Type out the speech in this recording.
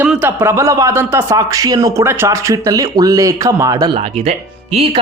ಅತ್ಯಂತ ಪ್ರಬಲವಾದಂಥ ಸಾಕ್ಷಿಯನ್ನು ಕೂಡ ಚಾರ್ಜ್ ಶೀಟ್ನಲ್ಲಿ ಉಲ್ಲೇಖ ಮಾಡಲಾಗಿದೆ. ಈ